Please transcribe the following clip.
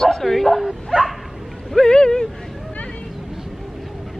Sorry. Woohoo!